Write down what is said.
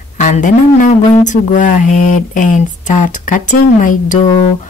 And then I'm now going to go ahead and start cutting my dough.